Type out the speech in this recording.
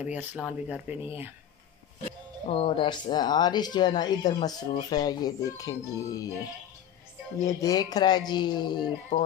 अभी अरसलान भी घर पे नहीं है और आरिश जो है ना इधर मसरूफ़ है। ये देखें जी, ये देख रहा है जी।